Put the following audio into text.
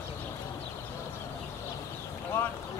One.